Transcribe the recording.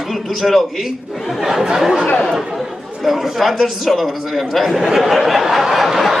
Duże rogi. Dobrze, pan też z żoną, rozumiem, tak?